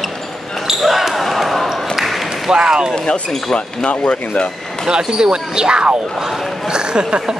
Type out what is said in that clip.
Wow. The Nelson grunt, not working though. No, I think they went yow.